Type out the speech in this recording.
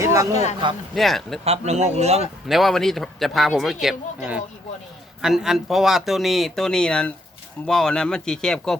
เห็ดละโงกครับ เนี่ย ครับละโงกเหลือง ไหนว่าวันนี้จะพาผมไปเก็บ อันเพราะว่าตัวนี้นั้นว่าวนั้นมันสีแคบก็